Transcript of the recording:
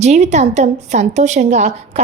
జీవితాంతం సంతోషంగా.